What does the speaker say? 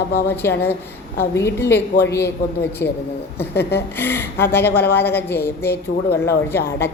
അമ്മാമ്മച്ചിയാണ് വീട്ടിൽ കോഴിയെ കൊന്നു വെച്ച് തരുന്നത്. അതൊക്കെ കൊലപാതകം ചെയ്യും. ദേ ചൂട് വെള്ളം ഒഴിച്ച്.